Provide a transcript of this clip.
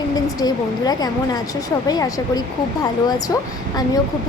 Independence day বন্ধুরা, কেমন আছো সবাই? আশা করি খুব ভালো আছো। আমিও খুব।